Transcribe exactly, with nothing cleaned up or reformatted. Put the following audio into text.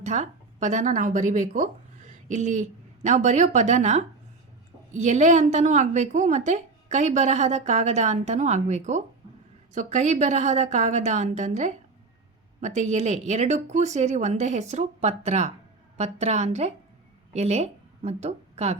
ಪದನ ನಾವು ಬರಿಬೇಕು. ಇಲ್ಲಿ ನಾವು ಬರೆಯೋ ಪದನ ಎಲೆ ಅಂತಲೂ ಆಗಬೇಕು ಮತ್ತು ಕೈ ಬರಹದ ಕಾಗದ ಅಂತಲೂ ಆಗಬೇಕು. ಸೊ ಕೈ ಬರಹದ ಕಾಗದ ಅಂತಂದರೆ ಮತ್ತು ಎಲೆ ಎರಡಕ್ಕೂ ಸೇರಿ ಒಂದೇ ಹೆಸರು ಪತ್ರ. ಪತ್ರ ಅಂದರೆ ಎಲೆ ಮತ್ತು ಕಾಗದ.